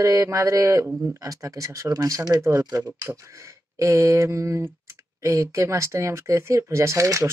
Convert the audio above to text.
Madre, hasta que se absorba en sangre todo el producto. ¿Qué más teníamos que decir? Pues ya sabéis, los